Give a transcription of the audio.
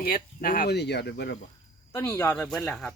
เฮ็ดนะครับ มันนี่หยอดได้เบิดแล้วบ่ ต้นนี้หยอดไปเบิดแล้วครับ